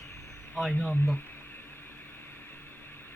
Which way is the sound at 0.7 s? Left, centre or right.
Centre.